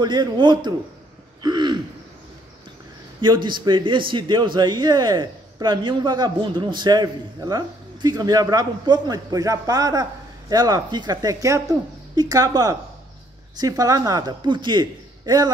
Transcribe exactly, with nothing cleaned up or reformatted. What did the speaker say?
Escolher o outro. E eu disse para ele, esse Deus aí é, para mim, é um vagabundo, não serve. Ela fica meio brava um pouco, mas depois já para, ela fica até quieto e acaba sem falar nada. Por quê? Ela